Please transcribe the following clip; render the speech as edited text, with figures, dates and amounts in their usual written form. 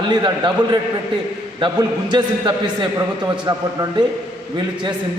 మళ్ళీ దాన్ని double rate పెట్టి డబ్బులు గుంజేసింది తప్పిస్తే ప్రభుత్వం వచ్చినప్పటి నుండి వీళ్ళు చేసింది.